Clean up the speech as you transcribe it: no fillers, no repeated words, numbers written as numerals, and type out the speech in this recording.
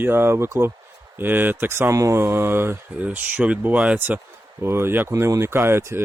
Я виклав так само, що відбувається, як вони уникають.